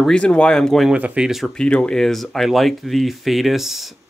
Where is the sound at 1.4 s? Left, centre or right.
Centre.